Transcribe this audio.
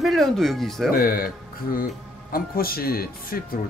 카멜레온도 여기 있어요? 네, 그 암컷이 수입 들어올.